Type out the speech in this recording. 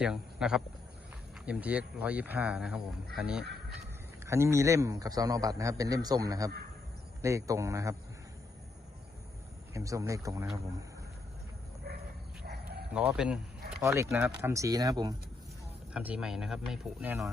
ยงนะครับ MTX 125 นะครับผมคันนี้มีเล่มกับสนบัตรนะครับ เป็นเล่มส้มนะครับ เลขตรงนะครับ เล่มส้มเลขตรงนะครับผม ล้อเป็นล้อเหล็กนะครับทำสีนะครับผม ทำสีใหม่นะครับ ไม่ผุแน่นอน